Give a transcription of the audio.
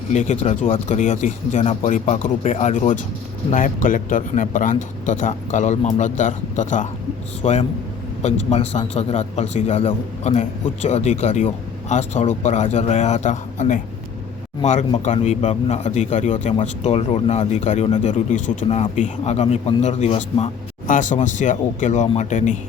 લેખિત રજૂઆત કરી હતી, જેના પરિપાક રૂપે આજરોજ નાયબ કલેક્ટર અને પ્રાંત તથા કાલોલ મામલતદાર તથા સ્વયં પંચમહાલ સાંસદ રાજપાલસિંહ જાદવ અને ઉચ્ચ અધિકારીઓ આ સ્થળ ઉપર હાજર રહ્યા હતા અને માર્ગ મકાન વિભાગના અધિકારીઓ તેમજ ટોલ રોડના અધિકારીઓને જરૂરી સૂચના આપી આગામી 15 દિવસમાં આ સમસ્યા ઉકેલવા માટેની.